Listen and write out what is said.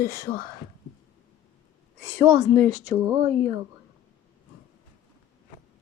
Що? Все знищило. Ой, йо.